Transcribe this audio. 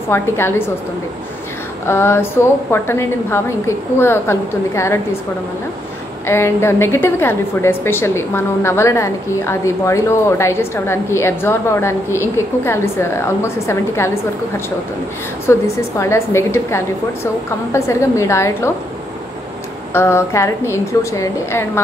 40 calories వస్తుంది. So పొట్ట నిండిన భావన ఇంకా ఎక్కువ కలుగుతుంది క్యారెట్ తీసుకోవడం వల్ల. And negative calorie food especially మనం నవలడానికి, అది బాడీలో డైజెస్ట్ అవ్వడానికి, అబ్జార్బ్ అవ్వడానికి ఇంకా ఎక్కువ calories, almost 70 calories వరకు ఖర్చు అవుతుంది. So this is called as negative calorie food. So కంపల్సరీగా మీ డయట్లో క్యారెట్ని ఇంక్లూడ్ చేయండి. అండ్.